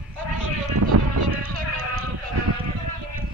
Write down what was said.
Odjedzie z toru pierwszego przy peronie drugim.